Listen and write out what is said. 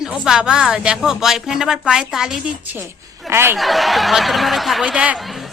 ও বাবা, দেখো বয়ফ্রেন্ড আবার পায়ে তালি দিচ্ছে। এই একটু ভদ্রভাবে থাক, ওই দেখ।